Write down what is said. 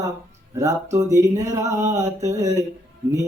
राबतो दिन रात.